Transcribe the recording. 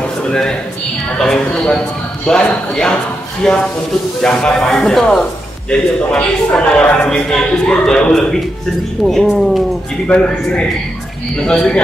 Sebenarnya atau yang perlu kan ban yang siap untuk jangka panjang. Betul. Jadi otomatis pengeluaran duitnya itu dia jauh lebih sedikit. Jadi ban lebih irit. Terus selanjutnya.